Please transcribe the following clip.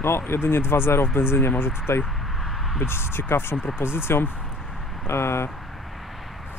No, jedynie 2.0 w benzynie może tutaj być ciekawszą propozycją.